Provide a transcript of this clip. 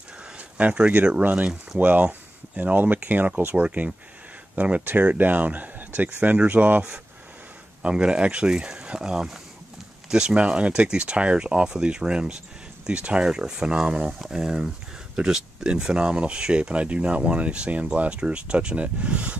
After I get it running well and all the mechanicals working, then I'm going to tear it down, take fenders off. I'm going to actually dismount. I'm going to take these tires off of these rims. These tires are phenomenal, and they're just in phenomenal shape, and I do not want any sandblasters touching it.